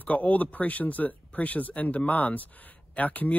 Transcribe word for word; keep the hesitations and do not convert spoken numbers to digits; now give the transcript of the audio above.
Got all the pressures, pressures and demands. Our community.